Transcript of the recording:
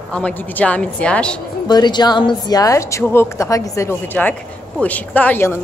Ama gideceğimiz yer, varacağımız yer çok daha güzel olacak. Bu ışıklar yanında.